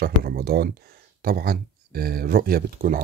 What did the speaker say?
شهر رمضان. طبعا الرؤية بتكون.